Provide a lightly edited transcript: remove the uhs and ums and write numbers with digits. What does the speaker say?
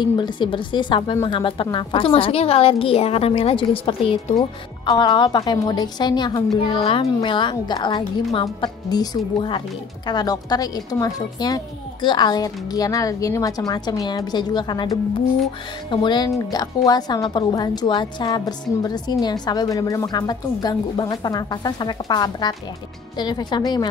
Bersih-bersih sampai menghambat pernafasan. Itu masuknya ke alergi ya, karena Mela juga seperti itu. Awal-awal pakai Modexa ini alhamdulillah Mela nggak lagi mampet di subuh hari. Kata dokter itu masuknya ke alergi, karena alergi ini macam-macam ya, bisa juga karena debu, kemudian nggak kuat sama perubahan cuaca, bersin-bersin yang sampai benar-benar menghambat tuh ganggu banget pernafasan sampai kepala berat ya. Dan efek samping.